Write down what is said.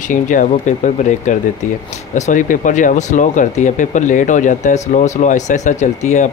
Machine जो है वो पेपर ब्रेक कर देती है, सॉरी पेपर जो है वो स्लो करती है, पेपर लेट हो जाता है, स्लो स्लो आहिस्ता आहिस्ता चलती है।